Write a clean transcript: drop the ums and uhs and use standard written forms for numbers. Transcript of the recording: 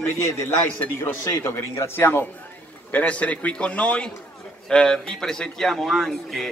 Sommelier dell'AIS di Grosseto, che ringraziamo per essere qui con noi. Vi presentiamo anche